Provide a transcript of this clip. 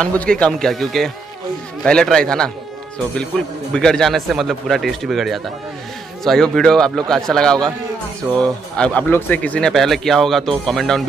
जानबूझ के कम किया क्योंकि पहले ट्राई था ना, सो बिल्कुल बिगड़ जाने से मतलब पूरा टेस्ट ही बिगड़ जाता। सो I hope video आप लोग का अच्छा लगा होगा। सो आप लोग से किसी ने पहले किया होगा तो कमेंट डाउन।